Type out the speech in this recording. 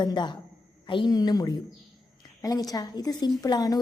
வந்தா ஐன்னு முடியும். விளங்குச்சா? இது சிம்பிளான.